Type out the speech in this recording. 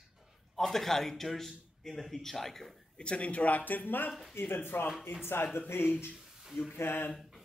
of the characters in The Hitchhiker. It's an interactive map. Even from inside the page, you can